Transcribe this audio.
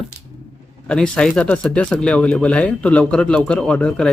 आणि साईज आता सध्या सगळे अवेलेबल आहे, तो लवकरात लवकर ऑर्डर करायचं.